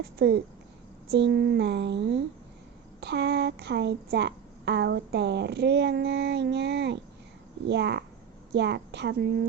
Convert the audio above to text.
ฝึก จริงไหม ถ้าใครจะเอาแต่เรื่องง่ายง่าย อยากทำ